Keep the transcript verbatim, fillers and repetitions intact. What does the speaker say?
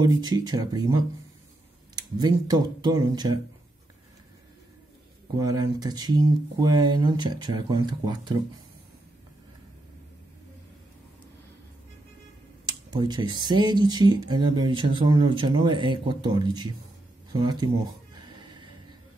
dodici c'era prima, ventotto non c'è, quarantacinque non c'è, c'era quarantaquattro, poi c'è sedici e noi abbiamo diciannove, diciannove e quattordici. Sono un attimo.